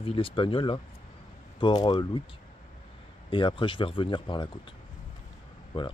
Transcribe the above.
Ville espagnole là, Port Lluc. Et après je vais revenir par la côte. Voilà.